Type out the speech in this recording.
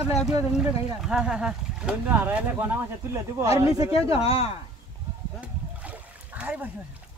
হ্যাঁ হ্যাঁ হ্যাঁ। আর নিচে কেউ তো হ্যাঁ। আরে ভাই।